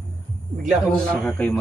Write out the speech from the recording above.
Bigla ko Saka kayo.